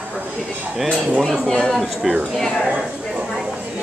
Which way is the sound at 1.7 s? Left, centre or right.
Centre.